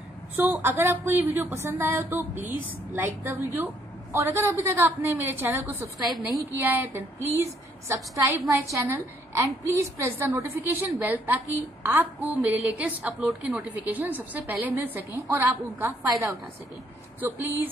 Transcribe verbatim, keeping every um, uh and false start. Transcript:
सो, अगर आपको ये वीडियो पसंद आया तो please like the video, और अगर अभी तक आपने मेरे चैनल को सब्सक्राइब नहीं किया है then please subscribe my channel and please press the notification bell ताकि आपको मेरे लेटेस्ट अपलोड के नोटिफिकेशन सबसे पहले मिल सकें और आप उनका फायदा उठा सकें। So please.